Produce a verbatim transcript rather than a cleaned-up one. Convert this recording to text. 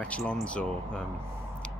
Echelons or um,